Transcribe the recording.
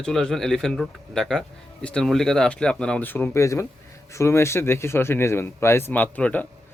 চলে আসবেন elephant road, Dhaka, eastern মল্লিকাতে আসলে আপনারা আমাদের শোরুম পেয়ে যাবেন। শোরুমে এসে দেখে সরাসরি নিয়ে যাবেন। প্রাইস মাত্র এটা।